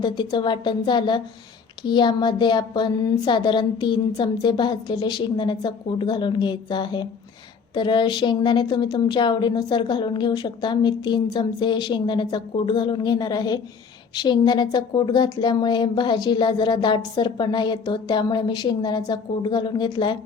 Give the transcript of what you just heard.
पद्धतीचं वाटण झालं की यामध्ये आपण साधारण 3 चमचे भाजलेले शेंगदाण्याचा कूट घालून घ्यायचा आहे. तर शेंगदाणे तुम्ही तुमच्या आवडीनुसार घालून घेऊ शकता. मी 3 चमचे शेंगदाण्याचा कूट घालून घेणार आहे. शेंगदाण्याचा कूट घातल्यामुळे भाजीला जरा दाटसरपणा येतो, त्यामुळे मी शेंगदाण्याचा कूट घालून घेतला आहे.